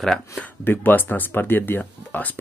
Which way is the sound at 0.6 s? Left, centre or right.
Left.